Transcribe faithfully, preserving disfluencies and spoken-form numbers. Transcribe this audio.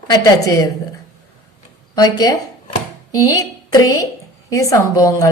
Attach ചെയ്യരുത്. Okay, ഈ three ഈ സംഭവങ്ങൾ.